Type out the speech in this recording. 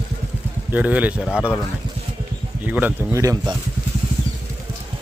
7,000 వేసారు. ఆరుదలు ఉన్నాయి. ఇవి కూడా అంతే, మీడియం తాళ్ళు.